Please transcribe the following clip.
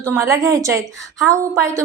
तुम्हाला घ्यायच्या आहेत. हा उपाय.